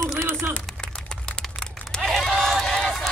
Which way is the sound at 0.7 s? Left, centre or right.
Centre.